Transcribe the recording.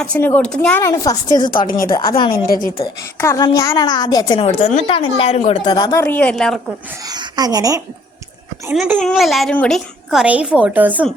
അച്ഛന് കൊടുത്തു. ഞാനാണ് ഫസ്റ്റ് ഇത് തുടങ്ങിയത്, അതാണ് എന്റെ ഒരു ഇത്. കാരണം ഞാനാണ് ആദ്യം അച്ഛന് കൊടുത്തത്, എന്നിട്ടാണ് എല്ലാവരും കൊടുത്തത്. അതറിയോ എല്ലാവർക്കും. അങ്ങനെ എന്നിട്ട് ഞങ്ങളെല്ലാവരും കൂടി കുറേ ഫോട്ടോസും.